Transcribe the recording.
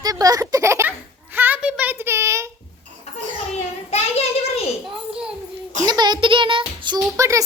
Birthday, happy birthday. ഇന്ന് birthday ആണ്. Super dress.